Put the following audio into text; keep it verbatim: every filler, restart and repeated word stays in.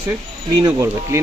ক্লিনও করবে, ক্লিন।